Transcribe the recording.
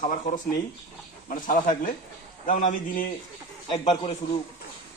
খাবার খরচ নেই, মানে ছাড়া থাকলে। যেমন আমি দিনে একবার করে শুধু।